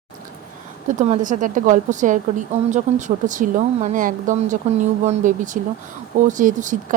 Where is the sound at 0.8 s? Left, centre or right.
Right.